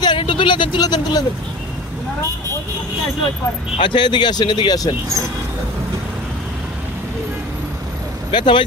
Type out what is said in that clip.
একটু তুলে দেন, তুলে দেন, তুলে দেন। আচ্ছা এদিকে আসেন, এদিকে আসেন। ব্যথা ভাই।